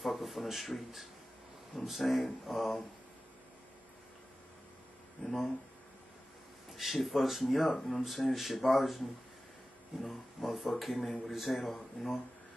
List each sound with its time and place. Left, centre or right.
0.0 s speech: centre
5.2 s speech: centre
6.7 s speech: centre
10.0 s speech: centre